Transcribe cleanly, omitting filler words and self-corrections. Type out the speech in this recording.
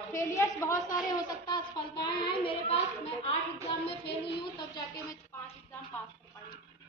Failures बहुत सारे हो सकता है, असफलताएं हैं मेरे पास। मैं 8 एग्ज़ाम में फेल हुई हूँ, तब जाके मैं 5 एग्ज़ाम पास कर पाई हूँ।